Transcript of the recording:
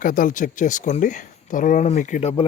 ఖాతాలు చెక్ చేసుకోండి. త్వరలోనే మీకు ఈ డబ్బులు.